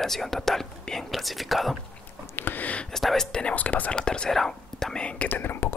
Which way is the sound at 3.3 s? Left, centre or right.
Left.